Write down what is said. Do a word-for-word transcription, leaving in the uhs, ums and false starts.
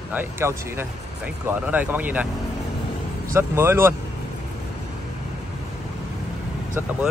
Đấy, keo chỉ này, cánh cửa nữa đây các bác nhìn này. Rất mới luôn. Rất là mới.